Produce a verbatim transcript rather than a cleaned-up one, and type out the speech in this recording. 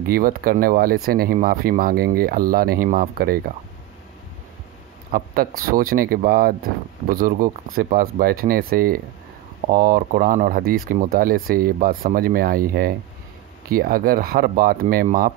गीबत करने वाले से नहीं माफ़ी मांगेंगे, अल्लाह नहीं माफ़ करेगा। अब तक सोचने के बाद, बुज़ुर्गों से पास बैठने से और कुरान और हदीस के मुताले से ये बात समझ में आई है कि अगर हर बात में माफ़।